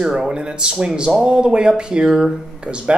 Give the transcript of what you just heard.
And then it swings all the way up here, goes back.